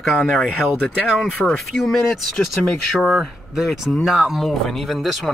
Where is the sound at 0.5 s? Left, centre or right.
Centre.